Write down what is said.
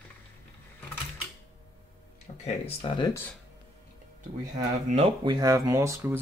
Okay, is that it? Do we have, nope, we have more screws.